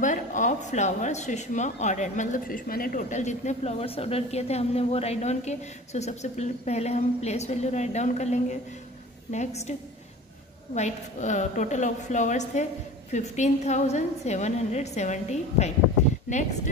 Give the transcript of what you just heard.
Number of flowers Sushma order, मतलब सुषमा ने total जितने फ्लावर्स ऑर्डर किए थे हमने वो राइट डाउन किए। सो सबसे पहले हम place value write down कर लेंगे। Next white total of flowers थे 15,775। नेक्स्ट।